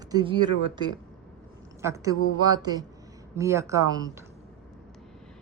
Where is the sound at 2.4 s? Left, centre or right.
Centre.